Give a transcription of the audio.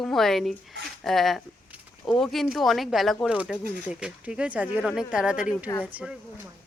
ঘুম হয়নি। ও কিন্তু অনেক বেলা করে ওঠে ঘুম থেকে, ঠিক আছে? আজকের অনেক তাড়াতাড়ি উঠে গেছে।